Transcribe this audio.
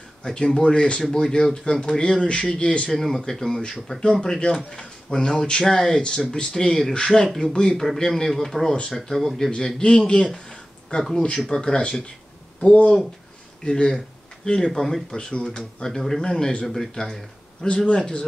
А тем более, если будет делать конкурирующие действия, но мы к этому еще потом придем, он научается быстрее решать любые проблемные вопросы от того, где взять деньги, как лучше покрасить пол или помыть посуду, одновременно изобретая. Развивает.